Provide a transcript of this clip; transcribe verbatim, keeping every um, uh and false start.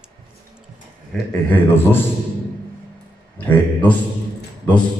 Eje, dos, dos. G, dos, dos.